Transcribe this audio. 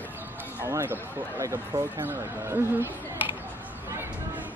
I want like a pro camera like that.